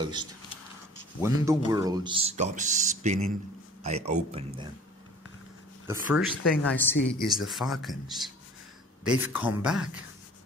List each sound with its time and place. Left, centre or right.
0.0 s speech: centre
5.9 s speech: centre